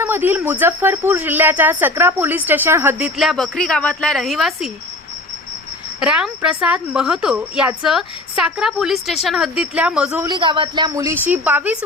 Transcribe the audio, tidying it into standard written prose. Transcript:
मधील मुझफ्फरपूर जिल्ह्याच्या Sakra police station हद्दीतल्या बकरी गावातला रहिवासी राम प्रसाद महतो याचं साकरा पोलीस स्टेशन हद्दीतल्या मझौली गावातल्या मुलीशी 22.